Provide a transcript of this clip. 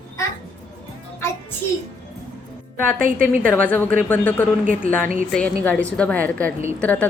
अच्छी. तर आता इथे मी दरवाजा वगैरे बंद करून घेतला आणि इथे यांनी गाडीसुद्धा बाहेर काढली. तर आता.